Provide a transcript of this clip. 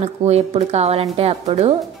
మనకు ఎప్పుడు కావాలంటే అప్పుడు.